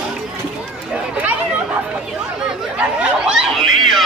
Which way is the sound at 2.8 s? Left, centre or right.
Right.